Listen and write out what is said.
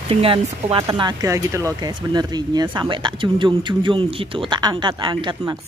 Dengan sekuat tenaga gitu loh guys, benerinnya sampai tak junjung-junjung gitu, tak angkat-angkat.